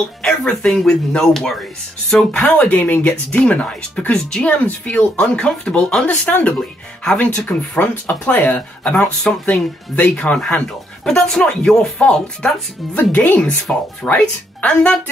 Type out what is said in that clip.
Everything with no worries. So powergaming gets demonized because GMs feel uncomfortable, understandably, having to confront a player about something they can't handle. But that's not your fault, that's the game's fault, right? And that